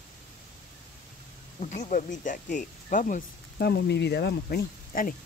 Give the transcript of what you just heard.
¿Qué, mamita? ¿Qué? Vamos, vamos, mi vida, vamos, vení, dale.